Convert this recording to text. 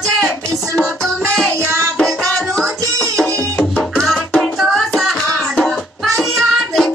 विष्णु तुम्हें याद करूं जी, आप तो सहारा फरियाद।